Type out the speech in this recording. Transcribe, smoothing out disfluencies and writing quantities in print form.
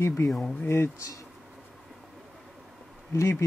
リビオン H。リビ。